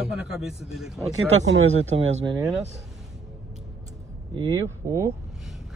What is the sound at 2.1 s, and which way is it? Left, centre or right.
Speech, centre.